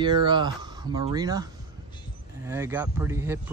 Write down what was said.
Riviera Marina. It got pretty hit.